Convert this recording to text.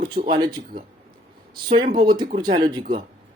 ആലോചിക്കുക, സ്വയംഭോഗത്തെക്കുറിച്ച് ആലോചിക്കുക.